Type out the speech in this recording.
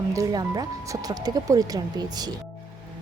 আলহামদুলিল্লাহ আমরা ছত্রাক থেকে পরিত্রাণ পেয়েছি।